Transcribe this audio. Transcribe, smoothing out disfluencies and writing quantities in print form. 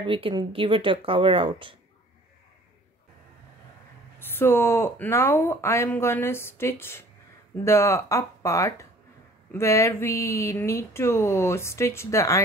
We can give it a cover out. So now I am gonna stitch the up part where we need to stitch the